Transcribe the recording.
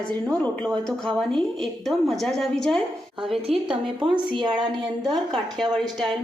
બાજરીનો રોટલો હોય તો ખાવાની એકદમ મજા જ આવી જાય. હવેથી તમે પણ શિયાળાની અંદર કાઠિયાવાડી સ્ટાઇલ.